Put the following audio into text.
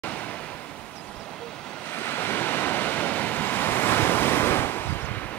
(no speech)